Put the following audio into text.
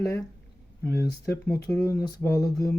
Step motoru nasıl bağladığımı.